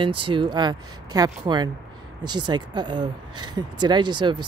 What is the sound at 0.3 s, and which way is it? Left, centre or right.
Speech, centre.